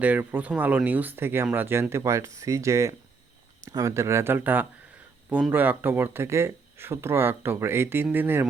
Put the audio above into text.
প্রথম আলো নিউজ থেকে আমরা জানতে পারছি যে আমাদের রেজাল্টটা 15ই অক্টোবর থেকে 17ই অক্টোবর এই 3 দিনের।